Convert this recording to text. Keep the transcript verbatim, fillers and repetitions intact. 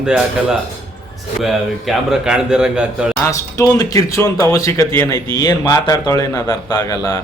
ಮುಂದೆ ಹಾಕಲ್ಲ, ಕ್ಯಾಮ್ರಾ ಕಾಣದಿರಂಗ ಆಗ್ತಾಳೆ. ಅಷ್ಟೊಂದು ಕಿರ್ಚುವಂತ ಅವಶ್ಯಕತೆ ಏನೈತಿ? ಏನು ಮಾತಾಡ್ತಾಳೆ ಅನ್ನೋದು ಅರ್ಥ ಆಗಲ್ಲ.